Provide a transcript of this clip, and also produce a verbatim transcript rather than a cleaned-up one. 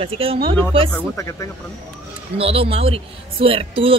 Así que don Mauri, ¿Una otra pues. Pregunta que tenga para mí? No, don Mauri, suertudo.